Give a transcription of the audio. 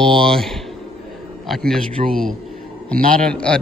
Boy, I can just drool. I'm not a